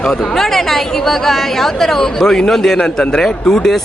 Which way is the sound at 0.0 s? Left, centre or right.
Centre.